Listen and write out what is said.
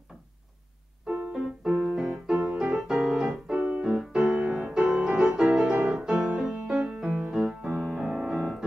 (no speech)